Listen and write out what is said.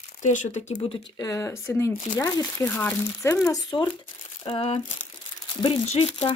Теж отакі будуть синенькі ягідки гарні. Це в нас сорт Бріджитта.